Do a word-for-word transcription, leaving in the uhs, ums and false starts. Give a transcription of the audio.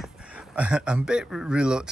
I'm a bit reluctant.